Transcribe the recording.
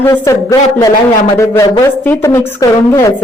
हे सगळं आपल्याला यामध्ये व्यवस्थित मिक्स करून घ्यायचं.